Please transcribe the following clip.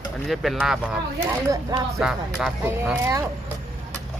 อันนี้จะเป็นลาบเหรอครับ ลาบเลือดลาบสุก ลาบสุกเนอะ แล้ว